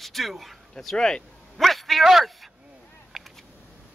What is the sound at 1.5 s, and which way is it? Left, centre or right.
Speech, centre.